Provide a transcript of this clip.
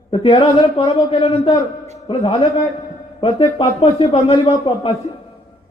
तर 13,000 पराभव केल्यानंतर तुला झालं काय? प्रत्येक 500-500 बंगाली 500.